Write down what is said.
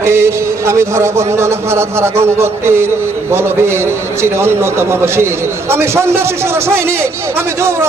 আমি ধরা বন্দন হারা ধারা গঙ্গোত্রীর বলবীর চির অন্যতম বশীর। আমি সন্ন্যাসী সুর সৈনিক, আমি।